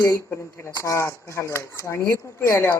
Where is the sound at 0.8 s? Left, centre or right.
Left.